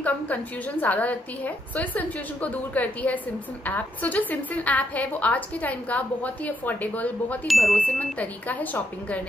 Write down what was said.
कम confusion ज्यादा लगती है। सो इस कंफ्यूजन को दूर करती है सिमसिम ऐप। सो जो सिमसिम ऐप है वो आज के टाइम का बहुत ही अफोर्डेबल, बहुत ही भरोसेमंद तरीका है शॉपिंग करने।